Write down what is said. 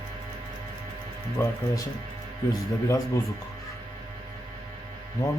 Bu arkadaşın gözü de biraz bozuk. Normal.